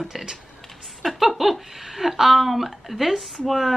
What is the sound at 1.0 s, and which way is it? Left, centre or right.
Speech, centre.